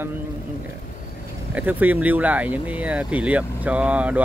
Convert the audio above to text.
thước phim lưu lại những cái kỷ niệm cho đoàn.